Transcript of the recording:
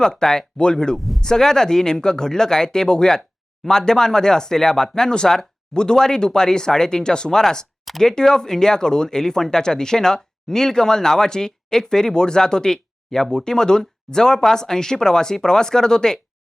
बघताय बोल भिडू. सगळ्यात आधी नेमकं घडलं काय ते बघूयात. माध्यमांमध्ये असलेल्या बातम्यांनुसार बुधवारी दुपारी 3:30च्या सुमारास गेटवे ऑफ इंडियाकडून एलिफंटाच्या दिशेनं नीलकमल नावाची एक फेरी बोट जात होती. या बोटीमधून जवळपास 80 प्रवासी प्रवास करत होते.